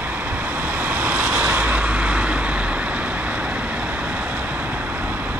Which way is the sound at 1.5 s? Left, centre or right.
Right.